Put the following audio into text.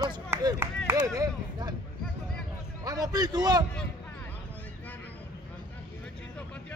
Bien, bien, dale. ¡Vamos, Pitu!